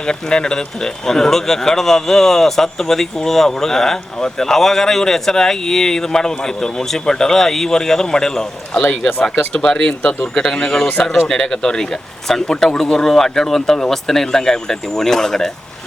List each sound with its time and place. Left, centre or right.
0.0 s speech: centre